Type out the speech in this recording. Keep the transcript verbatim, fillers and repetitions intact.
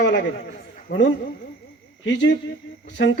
लागेल. म्हणून ही जी संकल्पना.